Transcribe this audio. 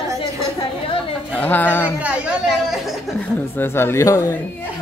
Ajá. Se salió.